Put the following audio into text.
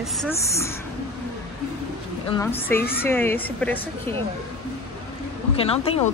Essas, eu não sei se é esse preço aqui, porque não tem outro.